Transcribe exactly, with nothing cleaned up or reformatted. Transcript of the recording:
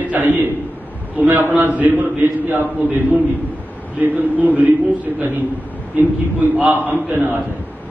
चाहिए तो मैं अपना जेवर बेच के आपको दे दूंगी, लेकिन उन गरीबों से कहीं इनकी कोई आह हम पे न आ जाए।